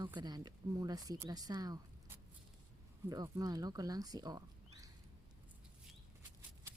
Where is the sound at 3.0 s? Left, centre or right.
Centre.